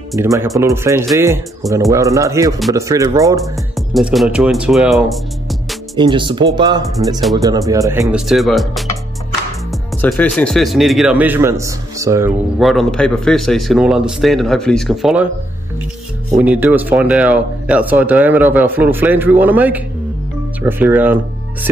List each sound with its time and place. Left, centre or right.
0.2 s speech: centre
3.7 s speech: centre
5.9 s speech: centre
16.3 s speech: centre